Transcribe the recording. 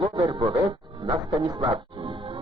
Вербовець на Станіславщині.